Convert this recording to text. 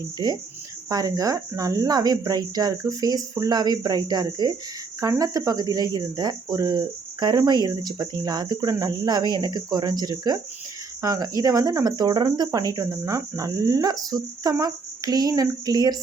அப்படின்ட்டு. பாருங்கள், நல்லாவே பிரைட்டாக இருக்குது. ஃபேஸ் ஃபுல்லாகவே பிரைட்டாக இருக்குது. கன்னத்து பகுதியில் இருந்த ஒரு கருமை இருந்துச்சு பார்த்தீங்களா, அது கூட நல்லாவே எனக்கு குறைஞ்சிருக்கு. இதை வந்து நம்ம தொடர்ந்து பண்ணிட்டு வந்தோம்னா நல்லா சுத்தமாக clean and clear.